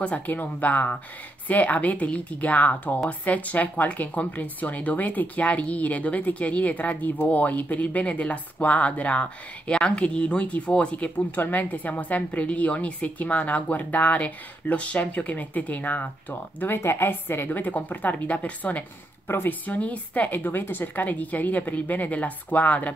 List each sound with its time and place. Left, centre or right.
0.0 s speech: left
17.6 s speech: left
19.2 s speech: left
19.6 s speech: left